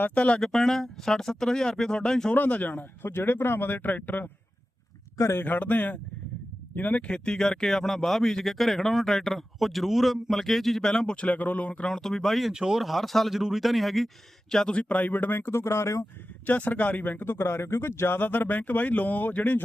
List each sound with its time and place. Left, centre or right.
0.0 s speech: left
0.4 s speech: centre
2.3 s speech: left
3.0 s speech: left
5.1 s a man's voice: left
5.4 s speech: left; by 14.1 s centre
14.5 s speech: centre; by 16.0 s left
16.5 s speech: left
17.2 s speech: left
18.2 s speech: left